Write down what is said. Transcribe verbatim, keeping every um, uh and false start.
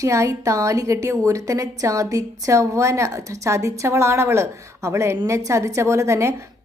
താലി കെട്ടിയ ഒരുത്തനെ ചതിച്ചവന ചതിച്ചവളാണവള്. അവൾ എന്നെ ചതിച്ച പോലെ തന്നെ.